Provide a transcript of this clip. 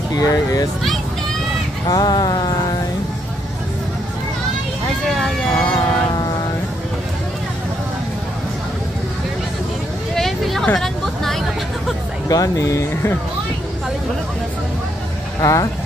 Here is hi. Hi, Sir Ryan. Hi. Kaya feel ako tanan bot na. Gani. Ha?